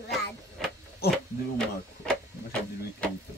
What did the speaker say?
اوه، درو ماکو. مثلا دروی کنی.